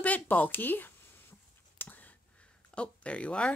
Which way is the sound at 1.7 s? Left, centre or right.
Left.